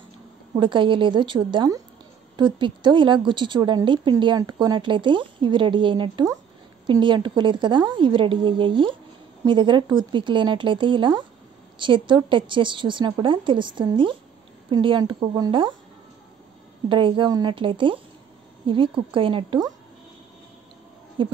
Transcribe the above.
ఉడకయ్యలేదో చూద్దాం. టూత్పిక్తో ఇలా గుచ్చి చూడండి, పిండి అంటుకోనట్లయితే ఇవి రెడీ అయినట్టు. పిండి అంటుకోలేదు కదా, ఇవి రెడీ అయ్యాయి. మీ దగ్గర టూత్పిక్ లేనట్లయితే ఇలా చేత్తో టచ్ చేసి చూసినా కూడా తెలుస్తుంది. పిండి అంటుకోకుండా డ్రైగా ఉన్నట్లయితే ఇవి కుక్ అయినట్టు.